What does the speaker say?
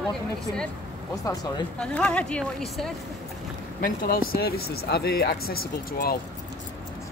What kind of things? What's that, sorry? I have no idea what you said. Mental health services, are they accessible to all?